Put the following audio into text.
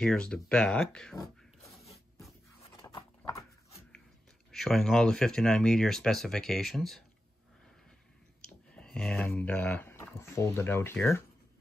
Here's the back, showing all the 59 Meteor specifications. And I'll fold it out here.